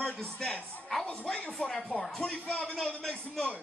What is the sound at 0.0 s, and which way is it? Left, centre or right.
A man's voice, centre.